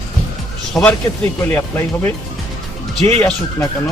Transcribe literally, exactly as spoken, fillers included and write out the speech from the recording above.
সবার ক্ষেত্রে equally apply হবে, যেই আসুক না কেন।